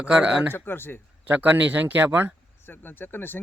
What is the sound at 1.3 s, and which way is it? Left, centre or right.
Speech, right.